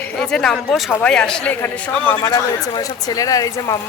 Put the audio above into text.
এই যে নামবো, সবাই আসলে এখানে সব মামারা রয়েছে, মানে সব ছেলেরা, আর এই যে মাম্মা।